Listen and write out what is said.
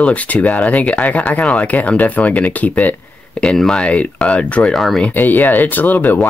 It looks too bad. I think I kind of like it. I'm definitely going to keep it in my droid army. Yeah, it's a little bit wide.